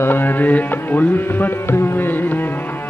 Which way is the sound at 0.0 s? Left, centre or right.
Left.